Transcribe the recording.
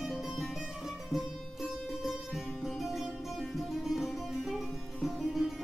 (no speech)